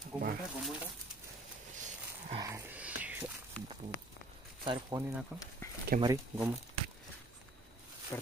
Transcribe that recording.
సరే ఫోన్ నాకు కెమెరా గొమ్మ.